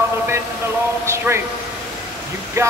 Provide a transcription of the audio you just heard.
The bend in the long straight. You got.